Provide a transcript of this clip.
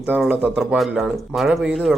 ുള്ള തത്രപ്പാടിലാണ്. മഴ പെയ്ത്.